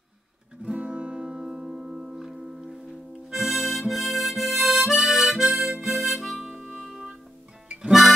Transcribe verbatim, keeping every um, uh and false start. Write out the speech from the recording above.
(no speech)